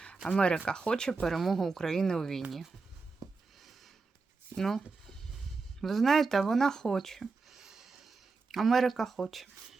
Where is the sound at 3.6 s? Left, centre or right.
Centre.